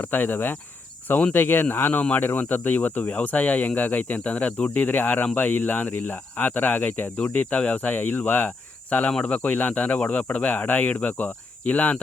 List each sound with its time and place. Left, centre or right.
0.0 s speech: left
1.9 s speech: left